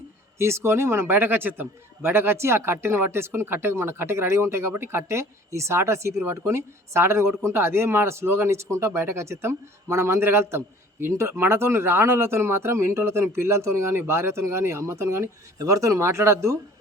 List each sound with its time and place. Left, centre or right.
0.3 s a man's voice: right